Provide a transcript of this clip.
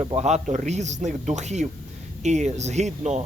Багато різних духів. І згідно